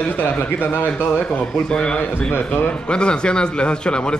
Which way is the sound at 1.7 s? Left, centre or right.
Left.